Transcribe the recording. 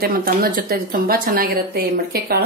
ಮತ್ತು ಅನ್ನದ ಜೊತೆ ತುಂಬಾ ಚೆನ್ನಾಗಿರುತ್ತೆ ಈ ಮಡಿಕೆ ಕಾಳು.